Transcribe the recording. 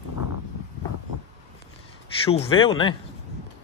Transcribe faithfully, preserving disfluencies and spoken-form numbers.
Choveu, né?